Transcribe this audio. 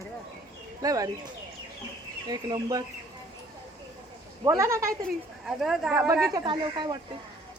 लय भारी, एक नंबर. बोला ना काहीतरी. अगं, बगीच्यात आल्यावर काय वाटते?